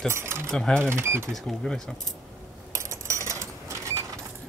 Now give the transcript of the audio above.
Att den här är mitt ute i skogen liksom.